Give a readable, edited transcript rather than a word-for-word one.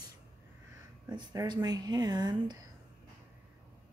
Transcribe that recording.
There's my hand.